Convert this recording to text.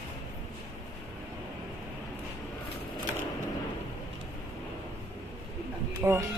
Oh.